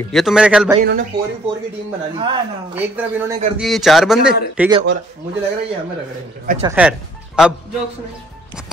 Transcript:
ये तो मेरे ख्याल भाई इन्होंने 4v4 की टीम बना ली। एक तरफ इन्होंने कर दिए ये 4 बंदे, ठीक है, और मुझे लग रहा है ये हमें रगड़ेंगे। अच्छा खैर अब जोक सुनाइए।